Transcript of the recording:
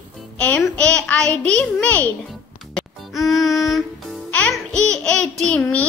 M-A-I-D, maid. M-E-A-T, meat.